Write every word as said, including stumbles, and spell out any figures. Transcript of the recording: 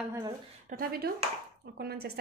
হয় বাৰু, তথাপিতো অকণমান চেষ্টা।